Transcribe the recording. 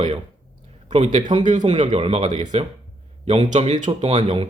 거예요. 그럼 이때 평균 속력이 얼마가 되겠어요? 0.1초 동안 0.